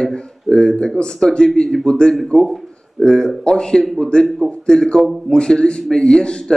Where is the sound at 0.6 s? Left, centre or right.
Centre.